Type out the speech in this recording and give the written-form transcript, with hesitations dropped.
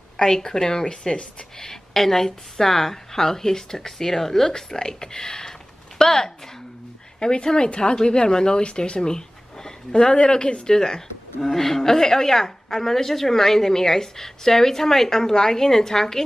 I couldn't resist. And I saw how his tuxedo looks like. But every time I talk, baby Armando always stares at me. A lot of little kids do that. Okay, oh yeah, Armando just reminded me, guys. So every time I'm vlogging and talking,